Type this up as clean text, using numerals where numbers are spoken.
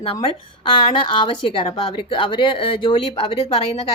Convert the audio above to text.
നമ്മൾ ആണ് ആവശ്യക്കാർ. അപ്പോൾ അവർ ജോലി അവർ പറയുന്ന.